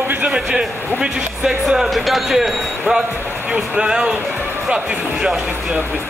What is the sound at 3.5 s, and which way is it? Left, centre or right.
Speech, centre.